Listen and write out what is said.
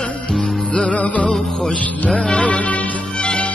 زربە و خۆش لەوەندە.